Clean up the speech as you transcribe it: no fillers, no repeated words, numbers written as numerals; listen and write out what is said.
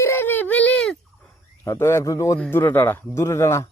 Please. হ্যাঁ, তো একটু ও দূরে দাঁড়া, দূরে দাঁড়া।